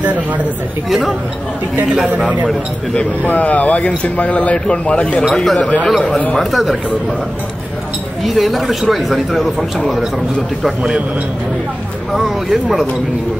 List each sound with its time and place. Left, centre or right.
0.0 s speech: right
3.3 s speech: left
5.3 s speech: centre
5.6 s speech: left
6.5 s speech: centre
8.2 s speech: centre
12.1 s speech: centre